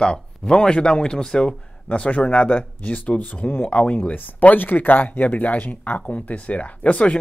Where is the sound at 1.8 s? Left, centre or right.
Left.